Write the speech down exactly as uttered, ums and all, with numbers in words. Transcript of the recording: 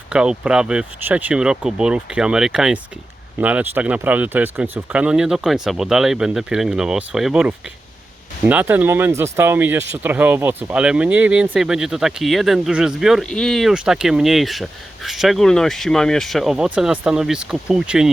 Uprawy w trzecim roku borówki amerykańskiej. No ale czy tak naprawdę to jest końcówka? No nie do końca, bo dalej będę pielęgnował swoje borówki. Na ten moment zostało mi jeszcze trochę owoców, ale mniej więcej będzie to taki jeden duży zbiór i już takie mniejsze. W szczególności mam jeszcze owoce na stanowisku półcienistym.